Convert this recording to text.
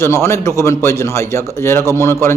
জন্য অনেক ডকুমেন্ট প্রয়োজন হয়, যেরকম মনে করেন।